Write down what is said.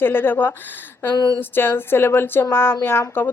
ছেলে দেখো, ছেলে বলছে মা আমি আম খাবো।